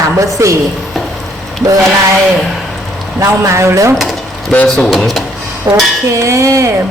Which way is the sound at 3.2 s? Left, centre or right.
Right.